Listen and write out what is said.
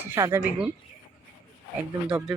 সাদা বেগুন একদম ধবধবে।